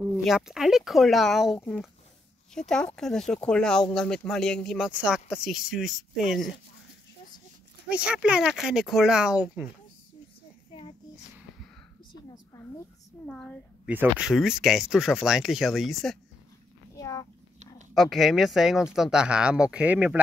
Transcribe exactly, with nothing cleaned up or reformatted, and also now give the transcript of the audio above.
Ihr habt alle Kulleraugen. Ich hätte auch gerne so Kulleraugen, damit mal irgendjemand sagt, dass ich süß bin. Aber ich habe leider keine Kulleraugen. Süße fertig. Wir sehen uns beim nächsten Mal. Wieso tschüss? Gehst du schon, freundlicher Riese? Ja. Okay, wir sehen uns dann daheim, okay? Wir bleiben.